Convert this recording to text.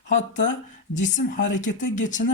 Hatta cisim harekete geçene